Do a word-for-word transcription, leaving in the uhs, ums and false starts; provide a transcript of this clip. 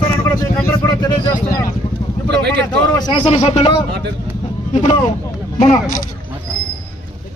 కూడా మీకు అందరూ కూడా తెలియజేస్తున్నాను. ఇప్పుడు మన గౌరవ శాసనసభ్యులు, ఇప్పుడు మన.